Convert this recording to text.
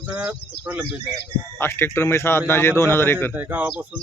प्रलंबित आहे आता. 8 हेक्टर म्हणजे अंदाजे 2000 एकर. गावापासून.